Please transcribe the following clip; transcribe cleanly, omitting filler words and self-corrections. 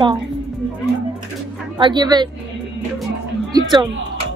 I give it 2점.